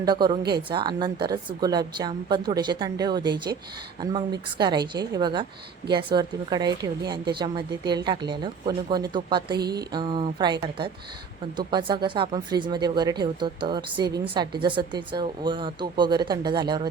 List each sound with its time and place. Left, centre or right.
0.0 s a woman's voice: centre